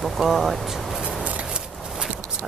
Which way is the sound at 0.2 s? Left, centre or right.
Centre.